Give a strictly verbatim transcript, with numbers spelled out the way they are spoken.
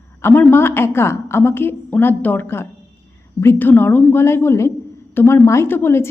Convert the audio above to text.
আমার মা একা, আমাকে ওনার দরকার। বৃদ্ধ নরম গলায় বললেন, তোমার মাই তো বলেছে।